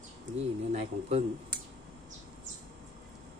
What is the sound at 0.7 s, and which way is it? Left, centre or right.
Speech, right.